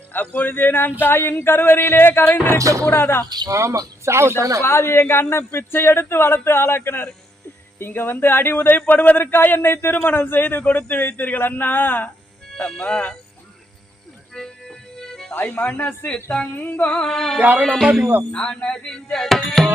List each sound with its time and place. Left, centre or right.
0.1 s speech: left
2.6 s speech: right
2.8 s speech: left
3.4 s speech: right
4.6 s speech: left
12.8 s speech: left
14.3 s music: centre
15.4 s speech: left
16.9 s music: centre